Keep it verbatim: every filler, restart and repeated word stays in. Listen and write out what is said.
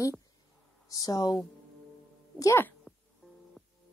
So yeah.